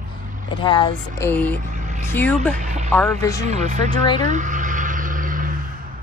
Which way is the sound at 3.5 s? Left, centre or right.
Centre.